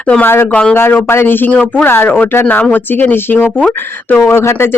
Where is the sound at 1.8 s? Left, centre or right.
Left.